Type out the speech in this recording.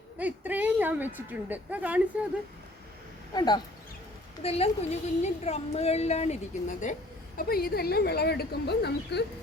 ഇത്രയും ഞാൻ വെച്ചിട്ടുണ്ട്. ഇതാ കാണിച്ചത് കണ്ടോ, ഇതെല്ലാം കുഞ്ഞു കുഞ്ഞു ഡ്രമ്മുകളിലാണ് ഇരിക്കുന്നത്. അപ്പോൾ ഇതെല്ലാം വിളവെടുക്കുമ്പോൾ നമുക്ക്